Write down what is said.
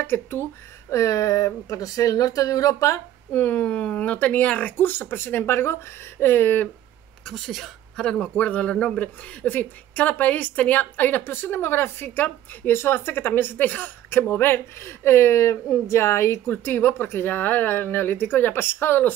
Que tú, pues no sé, el norte de Europa no tenía recursos, pero sin embargo, ¿cómo se llama? Ahora no me acuerdo los nombres. En fin, cada país tenía, hay una explosión demográfica y eso hace que también se tenga que mover. Ya hay cultivos, porque ya el neolítico ya ha pasado los